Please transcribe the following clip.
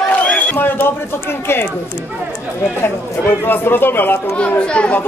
Mają dobre to Kenkiego tylko. Ja byłem teraz do Radomia latem, kurwa.